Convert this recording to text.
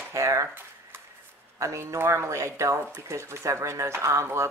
Care. I mean, normally I don't, because what's ever in those envelopes.